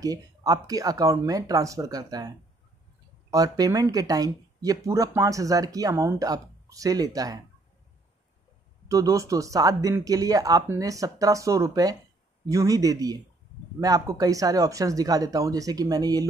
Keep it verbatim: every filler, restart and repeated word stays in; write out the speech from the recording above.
के आपके अकाउंट में ट्रांसफ़र करता है और पेमेंट के टाइम ये पूरा पाँच हज़ार की अमाउंट आपसे लेता है। तो दोस्तों सात दिन के लिए आपने सत्रह सौ रुपये यूं ही दे दिए। मैं आपको कई सारे ऑप्शंस दिखा देता हूँ, जैसे कि मैंने ये।